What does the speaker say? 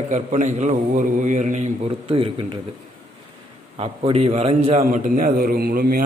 கற்பனைகள் ஒவ்வொரு ஓவியரனையும் பொறுத்து இருக்கின்றது. அப்படி வரைஞ்சால் மட்டும்தான் அது ஒரு முழுமையான.